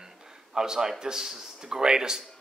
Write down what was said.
I was like, this is the greatest.